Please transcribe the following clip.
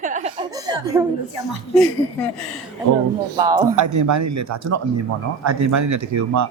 အဲ့လိုမဟုတ်ပါဘူး။ Item ပိုင်းလေးလည်းဒါကျွန်တော်အမြင်ပေါ့နော်။ Item ပိုင်းလေးလည်းတကယ်လို့မှ။